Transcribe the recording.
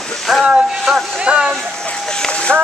10, 10, 10.